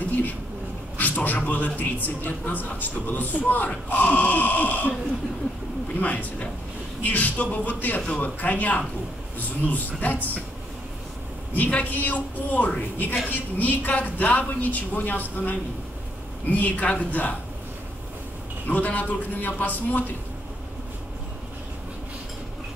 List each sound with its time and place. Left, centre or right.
0.9 s a sound: left
1.4 s a man's voice: left
5.9 s a man's voice: left
11.5 s a man's voice: left
18.7 s a man's voice: left